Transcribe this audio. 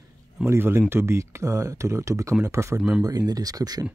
I'm gonna leave a link to becoming a preferred member in the description.